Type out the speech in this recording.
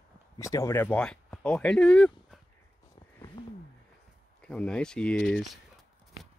You stay over there, boy. Oh, hello. Look how nice he is.